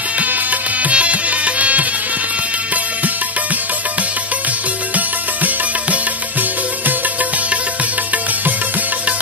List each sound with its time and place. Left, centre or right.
0.2 s music: right
4.9 s music: right